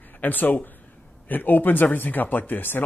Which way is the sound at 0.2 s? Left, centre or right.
Left.